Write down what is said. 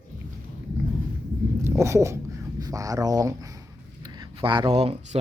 โอ้โห ฟ้าร้อง ฟ้าร้องส่วน